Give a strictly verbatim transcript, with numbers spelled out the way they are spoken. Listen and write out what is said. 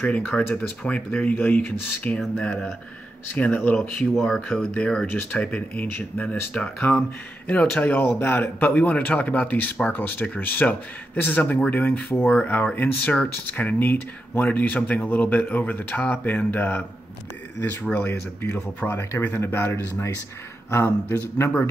Trading cards at this point, but there you go. You can scan that uh, scan that little Q R code there, or just type in ancient menace dot com and it'll tell you all about it. But we want to talk about these sparkle stickers. So this is something we're doing for our inserts. It's kind of neat. Wanted to do something a little bit over the top, and uh, this really is a beautiful product. Everything about it is nice. Um, there's a number of